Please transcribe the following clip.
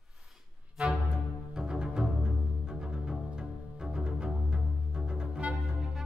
(no speech)